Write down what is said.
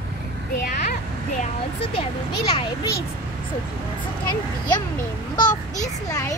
There will be libraries. So you also can be a member of these libraries.